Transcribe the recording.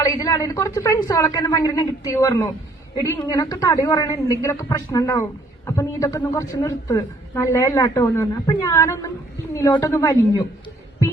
കോളേജിലാണെങ്കിലും കുറച്ച് ഫ്രണ്ട്സുകളൊക്കെ എന്നെ ഭയങ്കര നെഗറ്റീവ് പറഞ്ഞു, എടി ഇങ്ങനൊക്കെ തടി കുറയണ എന്തെങ്കിലുമൊക്കെ പ്രശ്നം ഉണ്ടാവും, അപ്പൊ നീ ഇതൊക്കെ ഒന്ന് കുറച്ച് നിർത്ത്, നല്ലതല്ലാട്ടോ എന്ന് പറഞ്ഞു. അപ്പൊ ഞാനൊന്നും പിന്നിലോട്ടൊന്ന് വലിഞ്ഞു.